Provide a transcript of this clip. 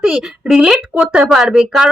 Relate করতে পারবে। কারণ।